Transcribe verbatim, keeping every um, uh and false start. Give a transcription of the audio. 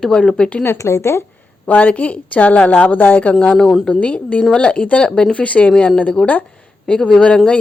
పెట్టుబడులు పెట్టినట్లయితే వారికి చాలా లాభదాయకంగానూ ఉంటుంది. దీనివల్ల ఇతర బెనిఫిట్స్ ఏమి అన్నది కూడా మీకు వివరంగా.